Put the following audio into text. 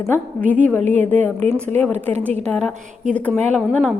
தான் விதி வலியது அப்படின்னு சொல்லி அவர் தெரிஞ்சுக்கிட்டாராம். இதுக்கு மேலே வந்து நான்.